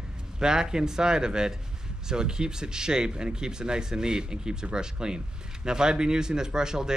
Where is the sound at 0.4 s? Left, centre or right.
Right.